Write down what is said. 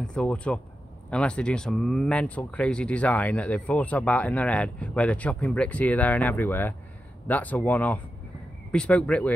Thought up, unless they're doing some mental crazy design that they've thought about in their head, where they're chopping bricks here, there and everywhere. That's a one-off. Bespoke brickwork.